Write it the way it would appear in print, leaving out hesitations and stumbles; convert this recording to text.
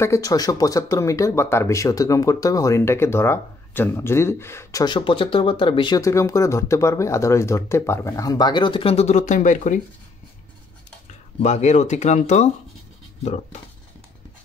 তাকে 675 মিটার বা তার বেশি অতিক্রম করতে হবে হরিণটাকে ধরার জন্য। যদি 675 বা তার বেশি অতিক্রম করে ধরতে পারবে, আদারওয়াইজ ধরতে পারবে না। এখন বাঘের অতিক্রান্ত দূরত্ব আমি বাইর করি। বাঘের অতিক্রান্ত দূরত্ব।